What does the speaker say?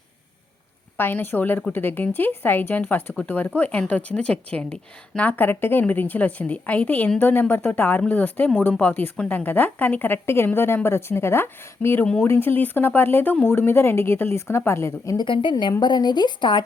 పైన షోల్డర్ కుట్టు దగ్గర నుంచి side joint first కుట్టు వరకు ఎంత వచ్చిందో చెక్ చేయండి. నాకు కరెక్ట్గా 8 ఇంచులు వచ్చింది. అయితే 8వ నెంబర్ తోటి ఆర్మ్ లూజ్ వస్తే 3.25 తీసుకుంటాం కదా, కానీ కరెక్ట్గా 8వ నెంబర్ వచ్చింది కదా. మీరు 3 ఇంచులు తీసుకున్నా పర్లేదు, 3 మీద 2 గీతలు తీసుకున్నా పర్లేదు. ఎందుకంటే నెంబర్ అనేది స్టార్టింగ్.